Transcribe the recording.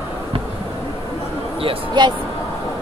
Yes. Yes.